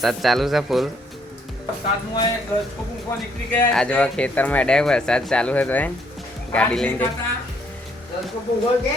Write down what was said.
વરસાદ ચાલુ છે ફૂલ. આ જો ખેતરમાં એડે વરસાદ ચાલુ છે તો ગાડી લઈને જઈ.